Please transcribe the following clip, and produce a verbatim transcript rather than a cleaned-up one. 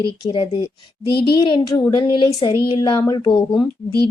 இருக்கிறது. திடீரென்று உடல்நிலை சரியில்லாமல் போகும்.